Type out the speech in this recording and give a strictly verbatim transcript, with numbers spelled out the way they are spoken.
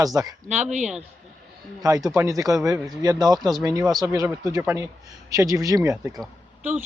Wyjazdach. Na wyjazdach. A i tu pani tylko wy- jedno okno zmieniła sobie, żeby tu, gdzie pani siedzi w zimie tylko. Tu.